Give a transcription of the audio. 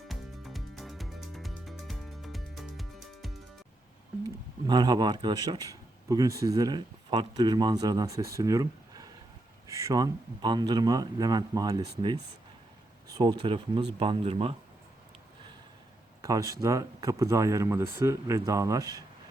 Merhaba arkadaşlar. Bugün sizlere farklı bir manzaradan sesleniyorum. Şu an Bandırma Levent Mahallesi'ndeyiz. Sol tarafımız Bandırma. Karşıda Kapıdağ Yarımadası ve dağlar.